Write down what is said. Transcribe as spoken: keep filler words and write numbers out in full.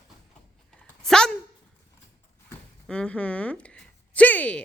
San. Угу. Sì.